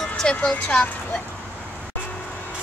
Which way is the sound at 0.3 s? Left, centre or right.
Left.